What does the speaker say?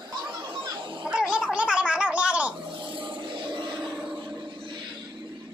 پتر، ارلے تالے مارنا، ارلے آ جیہڑے۔